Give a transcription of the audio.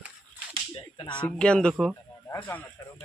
సిగ్గెందుకు?